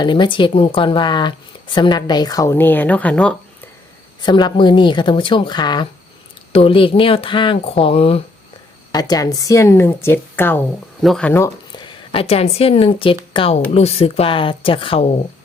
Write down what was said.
เลยมาเช็คมึงก่อนว่าสำนักใดเขาแน่เนาะค่ะเนาะ สำหรับมือนี้ค่ะท่านผู้ชมค่ะ ตัวเลขแนวทางของ อาจารย์เซียน179เนาะค่ะเนาะ อาจารย์เซียน179รู้สึกว่าจะเข้า